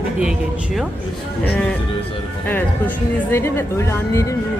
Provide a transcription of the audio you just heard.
Diye geçiyor. Kurşun izleri vesaire falan. Evet, kurşun izleri ve ölenlerin.